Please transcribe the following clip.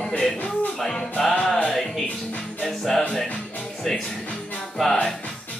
It. Maiv 5, 8, and 7, 6, 5.